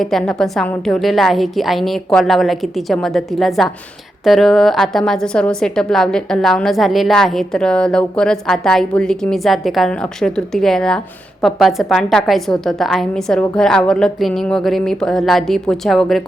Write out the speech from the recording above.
त्यांना पण सांगून ठेवलेलं आहे की आईने एक कॉल लावला की तिच्या मदतीला जा. तर आता माझं सर्व सेटअप लावणं झालेलं आहे. तर लवकरच आता आई बोलली की मी जाते, कारण अक्षय तृतीयाला पप्पाचं पान टाकायचं होतं. तर आई मी सर्व घर आवरलं, क्लिनिंग वगैरे, मी लादी पोछा वगैरे.